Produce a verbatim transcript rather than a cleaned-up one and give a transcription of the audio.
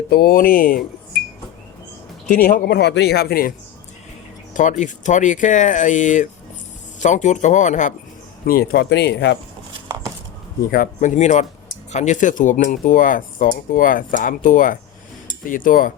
ตัวนี่ ที่นี่เขาก็มาถอดตัวนี้ครับที่นี่ ถอดอีกถอดอีกแค่ไอ้ สองจุดก็พอนะครับ นี่ถอดตัวนี้ครับ นี่ครับ มันจะมีน็อตขันยึดเสื้อสูบหนึ่งตัวสองตัวสามตัว สี่ตัว